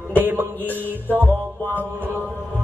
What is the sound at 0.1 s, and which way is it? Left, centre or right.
Music, right.